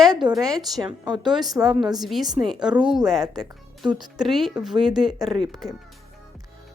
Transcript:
Це, до речі, отой славнозвісний рулетик. Тут три види рибки.